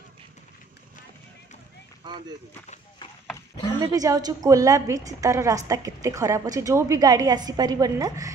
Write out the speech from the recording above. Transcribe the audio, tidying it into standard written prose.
ଆମେ ବି ଯାଉଛୁ କୋଲା ବିଚ୍। ତାର ରାସ୍ତା କେତେ ଖରାପ ଅଛି, ଯେଉଁ ବି ଗାଡ଼ି ଆସିପାରିବନି ନା।